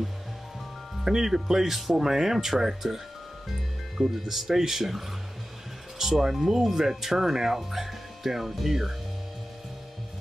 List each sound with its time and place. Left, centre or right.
1.0 s speech: centre